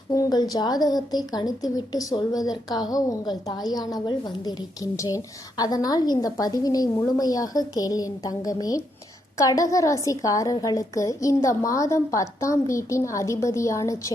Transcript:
உங்கள் ஜாதகத்தை கணித்துவிட்டு சொல்வதற்காக உங்கள் தாயானவள் வந்திருக்கின்றேன். அதனால் இந்த பதிவினை முழுமையாக கேள் என் தங்கமே. கடகராசிக்காரர்களுக்கு இந்த மாதம் 10ஆம் வீட்டின் அதிபதியான